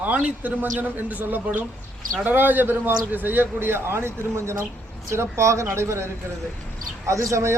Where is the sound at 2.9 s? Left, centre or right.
Right.